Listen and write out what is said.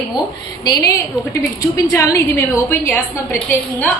నేనే ఒకటి మీకు చూపించాలని ఇది మేము ఓపెన్ చేస్తున్నాం ప్రత్యేకంగా.